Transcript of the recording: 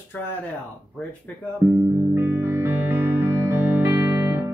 Try it out. Bridge pickup.